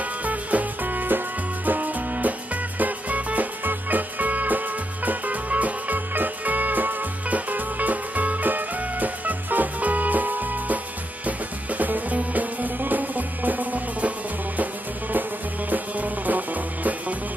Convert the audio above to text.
(no speech)